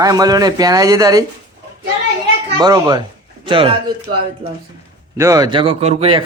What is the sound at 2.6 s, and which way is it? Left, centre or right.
Speech, centre.